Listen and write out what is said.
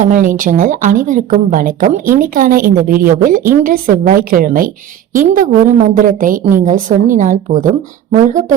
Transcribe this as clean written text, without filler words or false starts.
தமிழ் நெஞ்சங்கள் அனைவருக்கும் வணக்கம். இன்னைக்கான இந்த வீடியோவில் இன்று செவ்வாய்க்கிழமை இந்த ஒரு மந்திரத்தை நீங்கள் சொன்னினால் போதும், முருகப்பெருமான்.